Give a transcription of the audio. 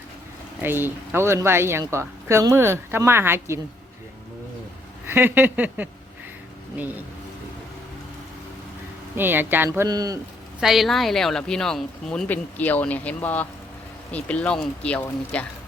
ไอเขาเอิ้นว่าอีหยังก่อเครื่องมือทำมาหากิน เครื่องมือ นี่ นี่อาจารย์เพิ่นใส่ไล่แล้วล่ะพี่น้องหมุนเป็นเกลียวเนี่ยเห็นบ่ นี่เป็นร่องเกลียวนี่จ้ะ